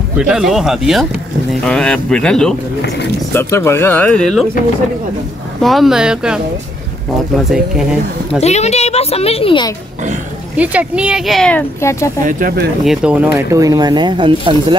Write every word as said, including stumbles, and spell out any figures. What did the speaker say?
बेटा लो हादिया, बेटा लो, तब तक बर्गर आ रहे, ले लो। बहुत मजे के, बहुत मजे के हैं। लेकिन मुझे एक बात समझ नहीं आई, ये चटनी है कि केचप है? केचप है। ये दोनों है, to in one है। अंजला।